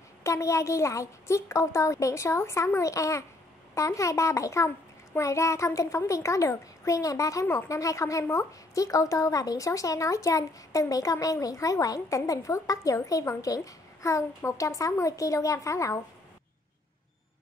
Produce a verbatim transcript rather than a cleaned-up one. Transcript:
Camera ghi lại chiếc ô tô biển số sáu mươi A tám hai ba bảy không. Ngoài ra, thông tin phóng viên có được, khuya ngày ba tháng một năm hai không hai mốt, chiếc ô tô và biển số xe nói trên từng bị công an huyện Hớn Quản, tỉnh Bình Phước bắt giữ khi vận chuyển hơn một trăm sáu mươi ki lô gam pháo lậu.